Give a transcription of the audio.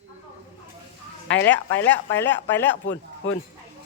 ไปแล้วไปแล้วไปแล้วไปแล้วพุ่นพุ่น